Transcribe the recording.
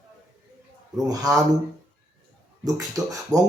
রোমহানু, দুঃখিত।